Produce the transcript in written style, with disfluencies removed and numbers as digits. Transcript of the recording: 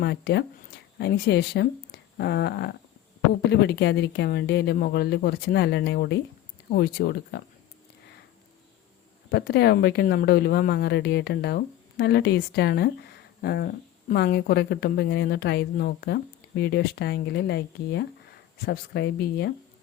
മാറ്റുക. അതിന് ശേഷം പൂപ്പിൽ പിടിക്കാതിരിക്കാൻ വേണ്ടി അതിന്റെ മുകളിൽ കുറച്ച് നല്ലെണ്ണ കൂടി ഒഴിച്ചു കൊടുക്കുക. അപ്പോൾ അത്രയാകുമ്പോഴേക്കും നമ്മുടെ ഉലുവ മാങ്ങ റെഡി ആയിട്ടുണ്ടാവും. നല്ല ടേസ്റ്റാണ്. മാങ്ങ കുറേ കിട്ടുമ്പോൾ ഇങ്ങനെയൊന്ന് ട്രൈ ചെയ്ത് നോക്കുക. വീഡിയോ ഇഷ്ടമായെങ്കിൽ ലൈക്ക് ചെയ്യുക, സബ്സ്ക്രൈബ് ചെയ്യുക.